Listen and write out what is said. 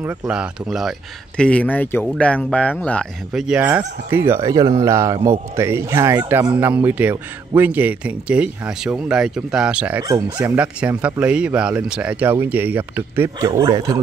Rất là thuận lợi. Thì hiện nay chủ đang bán lại với giá ký gửi cho Linh là 1 tỷ 250 triệu. Quý anh chị thiện chí xuống đây chúng ta sẽ cùng xem đất, xem pháp lý và Linh sẽ cho quý anh chị gặp trực tiếp chủ để thương.